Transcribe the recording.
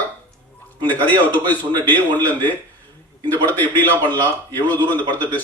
இந்த கதையை அவர்கிட்ட போய் சொன்ன டே ஒன்லேருந்து இந்த படத்தை எப்படிலாம் பண்ணலாம், எவ்வளோ தூரம் இந்த படத்தை.